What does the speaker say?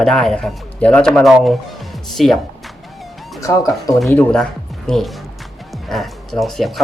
ได้นะครับ เดี๋ยวเราจะมาลองเสียบ เข้ากับตัวนี้ดูนะ นี่ จะลองเสียบเข้า